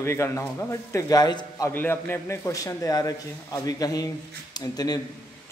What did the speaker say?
भी करना होगा। बट गाइज अगले अपने अपने क्वेश्चन तैयार रखिए, अभी कहीं इतने।